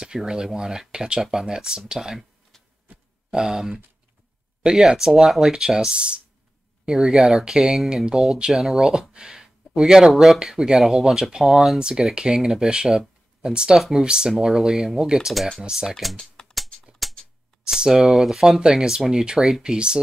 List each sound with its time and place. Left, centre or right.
0.0 s speech: centre
2.5 s a sound: centre
3.3 s speech: centre
15.9 s speech: centre
17.0 s a sound: centre
17.6 s speech: centre